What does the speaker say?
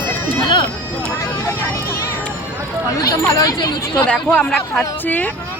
আলুর দম ভালো হয়েছে, লুচি। তো দেখো আমরা খাচ্ছি।